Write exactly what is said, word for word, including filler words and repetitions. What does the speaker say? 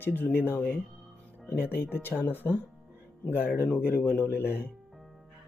जुने नाव आहे आणि आता इथं छान असा गार्डन वगैरे बनवलेलं आहे.